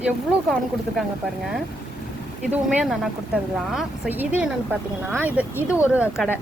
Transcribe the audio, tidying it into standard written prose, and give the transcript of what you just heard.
எவ்வளோ கார்ன் கொடுத்துருக்காங்க பாருங்கள். இதுவுமே அந்த அண்ணா கொடுத்தது தான். ஸோ இது என்னென்னு பார்த்தீங்கன்னா, இது ஒரு கடை.